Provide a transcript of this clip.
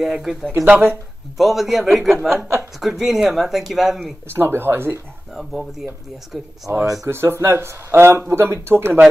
Yeah, good, thanks. کداں فیر؟ بہت ودھیا، very good, man. It's good being here, man. Thank you for having me. It's not a bit hot, is it? No, بہت ودھیا، ودھیا، it's good. It's nice. All right, good stuff. Now, we're going to be talking about